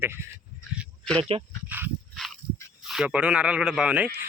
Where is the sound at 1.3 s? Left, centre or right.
Right.